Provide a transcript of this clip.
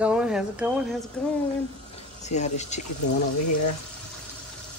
Going? How's it going? How's it going? See how this chicken doing over here.